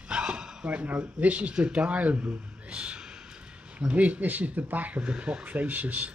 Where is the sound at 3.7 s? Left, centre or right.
Right.